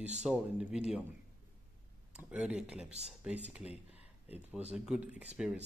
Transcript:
You saw in the video, earlier clips, basically it was a good experience.